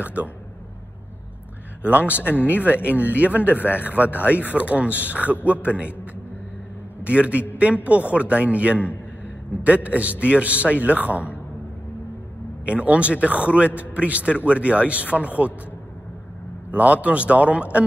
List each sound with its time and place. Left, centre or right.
0.0 s speech: right
1.9 s a man's voice: right
2.2 s speech: left
3.0 s a man's voice: right
7.1 s a man's voice: right
12.6 s a man's voice: right
16.7 s a man's voice: right